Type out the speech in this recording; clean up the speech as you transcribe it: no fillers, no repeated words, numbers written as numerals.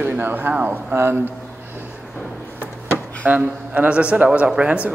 Know how. And as I said, I was apprehensive.